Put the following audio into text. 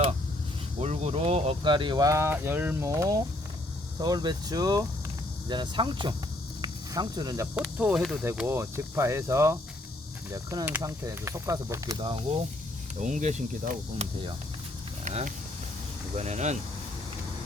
골고루 엇가리와 열무, 서울배추, 이제는 상추. 상추는 이제 포토 해도 되고 직파해서 이제 크는 상태에서 솎아서 먹기도 하고 옮겨 심기도 하고 그러면 돼요. 자, 이번에는.